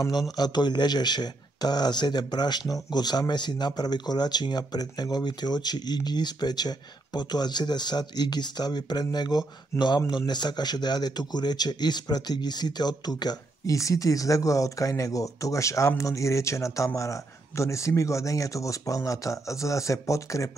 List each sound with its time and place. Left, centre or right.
0.0 s speech: left
13.7 s speech: left